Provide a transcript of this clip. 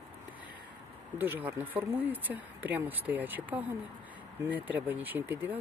Дуже гарно формується, прямо стоячі пагони, не треба нічим підв'язувати.